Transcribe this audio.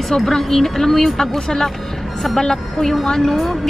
Sobrang init. Alam mo yung tago sa balat ko yung ano. Hindi